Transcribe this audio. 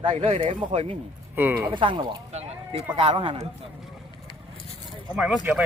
ได้เลยเด้ บ่ค่อยมี เอาไปสั่งแล้วบ่ ติดประกาศว่าหั่นน่ะ เอาไม้มาเสียบไป